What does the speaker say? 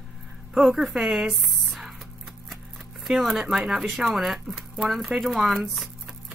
Poker face. Feeling it, might not be showing it. One on the Page of Wands.